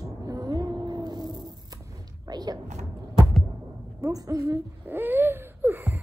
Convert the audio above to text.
Right here.